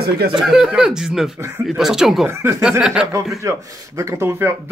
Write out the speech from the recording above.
C'est lequel, c'est lequel? 19. Il est pas sorti encore. C'est la confiture. Donc on t'a offert.